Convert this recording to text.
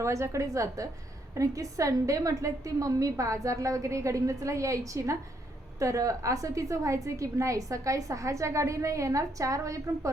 दरवाजाकडे जातं. कारण की संडे म्हटलं की ती मम्मी बाजारला वगैरे गडहिंग्लजला यायची ना, तर असं तिचं व्हायचं की नाही, सकाळी 6च्या गाडीनं येणार, 4 वाजेपर्यंत.